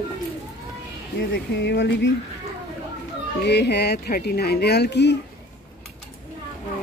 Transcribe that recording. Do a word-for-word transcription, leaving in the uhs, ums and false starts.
ये देखें, ये वाली भी, ये है थर्टी नाइन रियाल की।